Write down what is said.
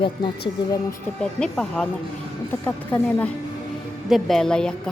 19,95. Непогано. Ну, така тканина дебела яка.